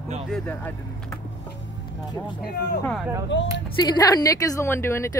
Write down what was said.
Who did that? I didn't. See, now Nick is the one doing it to